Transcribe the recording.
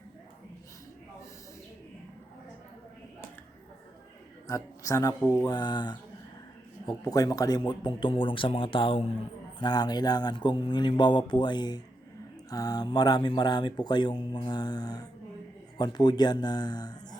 At sana po huwag po kayo makalimot pong tumulong sa mga taong nangangailangan. Kung halimbawa po ay marami-marami po kayong mga kwan po dyan na.